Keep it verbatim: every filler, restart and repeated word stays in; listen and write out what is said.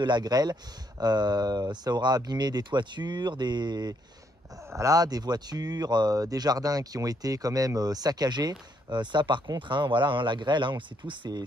De la grêle. Euh, ça aura abîmé des toitures, des, voilà, des voitures, euh, des jardins qui ont été quand même euh, saccagés. Euh, ça par contre, hein, voilà, hein, la grêle, hein, on le sait tous, c'est